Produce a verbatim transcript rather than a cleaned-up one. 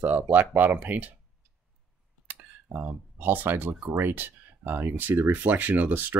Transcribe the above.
Uh, black bottom paint. Um, hull sides look great. Uh, you can see the reflection of the